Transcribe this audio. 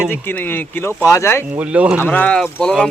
KG kilo পাওয়া যায়। মূল্যবান। আমরা বলরাম।